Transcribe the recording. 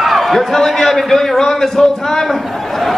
You're telling me I've been doing it wrong this whole time?